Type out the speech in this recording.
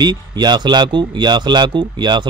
या अखलाकू या अखलाकू या।